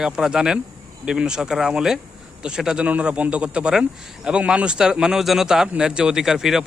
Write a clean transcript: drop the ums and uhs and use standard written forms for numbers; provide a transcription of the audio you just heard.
আপনারা জানেন বিভিন্ন সরকারের আমলে, তো সেটা যেন ওনারা বন্ধ করতে পারেন এবং মানুষ যেন তার ন্যায্য অধিকার ফিরে।